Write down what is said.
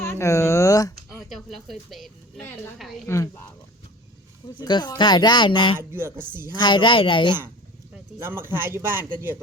เออ เออ เจ้าเราเคยเป็น เราเคยขาย ก็ขายได้นะ เหยื่อก็ 4-5 ขายได้ไหน จ้ะ เรามาขายอยู่บ้านก็เหยื่อ